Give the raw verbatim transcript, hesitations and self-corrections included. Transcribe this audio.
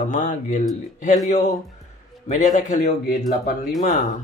Sama Helio MediaTek Helio G delapan puluh lima.